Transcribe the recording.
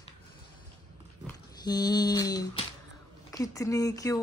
ही कितने क्यूट।